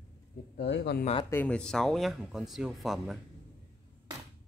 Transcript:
Tiếp tới con mã T16 nhá, một con siêu phẩm này.